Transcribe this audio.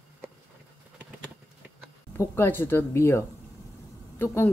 볶아주던 미역 뚜껑.